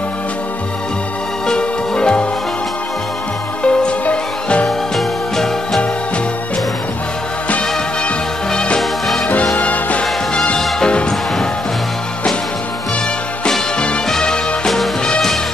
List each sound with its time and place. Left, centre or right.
1.5 s music: centre
3.6 s music: centre
7.4 s music: centre
9.6 s music: centre
13.4 s music: centre